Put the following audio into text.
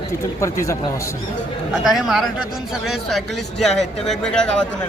तिथून परतीचा प्रवास. आता हे महाराष्ट्रातून सगळे सायकलिस्ट जे आहेत ते वेगवेगळ्या गावातून.